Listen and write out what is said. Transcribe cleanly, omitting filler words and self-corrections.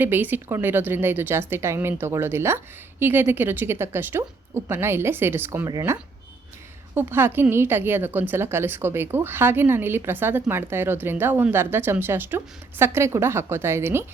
ಬೇಯಿಸಿಟ್ಕೊಂಡಿರೋದ್ರಿಂದ ಇದು ಜಾಸ್ತಿ ಟೈಮ್ ಏನು ತೊಗೊಳ್ಳೋದಿಲ್ಲ. ಈಗ ಇದಕ್ಕೆ ರುಚಿಗೆ ತಕ್ಕಷ್ಟು ಉಪ್ಪನ್ನು ಇಲ್ಲೇ ಸೇರಿಸ್ಕೊಂಬಿಡೋಣ. ಉಪ್ಪು ಹಾಕಿ ನೀಟಾಗಿ ಅದಕ್ಕೊಂದ್ಸಲ ಕಲಿಸ್ಕೋಬೇಕು. ಹಾಗೆ ನಾನಿಲ್ಲಿ ಪ್ರಸಾದಕ್ಕೆ ಮಾಡ್ತಾ ಇರೋದ್ರಿಂದ ಒಂದು ಅರ್ಧ ಚಮಚ ಅಷ್ಟು ಸಕ್ಕರೆ ಕೂಡ ಹಾಕ್ಕೋತಾ ಇದ್ದೀನಿ.